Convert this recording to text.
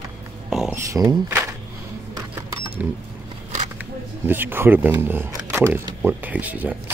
Awesome. This could have been the, what case is that?